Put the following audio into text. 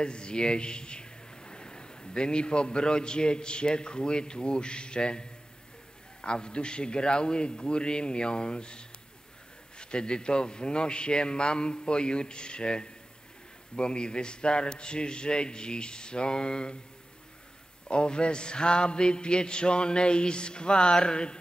Zjeść, by mi po brodzie ciekły tłuszcze, a w duszy grały góry miąs. Wtedy to w nosie mam pojutrze, bo mi wystarczy, że dziś są owe schaby pieczone i skwarki.